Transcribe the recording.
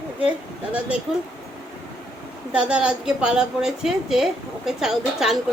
যে দাদা দেখুন, দাদার আজকে পালা পড়েছে যে ওদের চান করে।